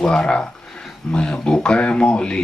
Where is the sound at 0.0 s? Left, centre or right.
Centre.